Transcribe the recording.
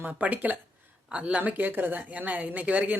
படிக்கலை, எல்லாமே கேட்குறதான். ஏன்னா இன்னைக்கு வரைக்கும்.